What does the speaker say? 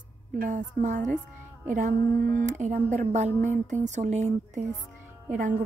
Las madres eran verbalmente insolentes, eran